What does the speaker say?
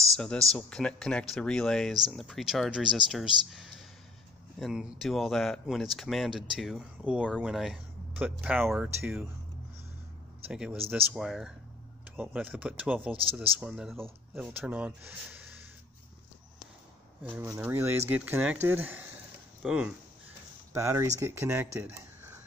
So this will connect the relays and the precharge resistors and do all that when it's commanded to, or when I put power to, I think it was this wire. 12, if I put 12 volts to this one, then it'll turn on. And when the relays get connected, boom, batteries get connected.